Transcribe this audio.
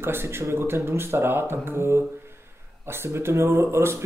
Když se člověk o ten dům stará, tak asi by to mělo.